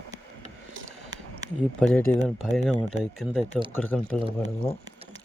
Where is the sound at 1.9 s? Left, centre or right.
Centre.